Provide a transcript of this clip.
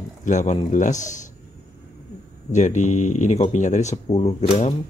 18. Jadi ini kopinya tadi 10 gram.